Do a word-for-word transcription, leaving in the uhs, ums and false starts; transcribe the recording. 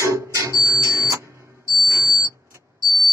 (no speech)